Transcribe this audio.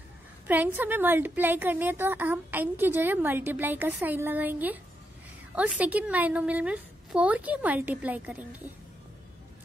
Friends, हमें multiply करनी है तो हम n की जगह मल्टीप्लाई का साइन लगाएंगे और सेकंड बाइनोमियल में 4 की मल्टीप्लाई करेंगे।